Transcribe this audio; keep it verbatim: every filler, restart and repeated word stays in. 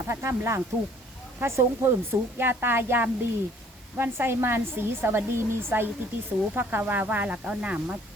พระธรรมล่างทุกข์พระสงฆ์เพิ่มสุขยาตายามดี วันไซมานสีสวัสดีมีไซติปิสูภควาวาหลักเอาน้ำมา